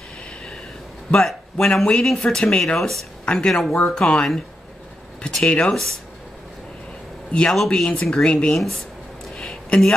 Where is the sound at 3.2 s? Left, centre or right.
Centre.